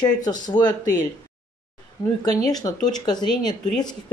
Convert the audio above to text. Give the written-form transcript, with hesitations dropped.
В свой отель. Ну и, конечно, точка зрения турецких.